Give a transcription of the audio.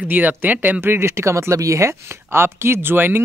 दिए जाते हैं। टेम्परेरी डिस्ट्रिक्ट का मतलब ये है आपकी ज्वाइनिंग।